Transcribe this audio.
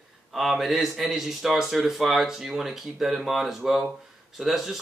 It is Energy Star certified, so you want to keep that in mind as well. So that's just